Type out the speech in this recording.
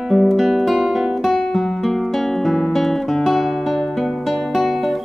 (no speech)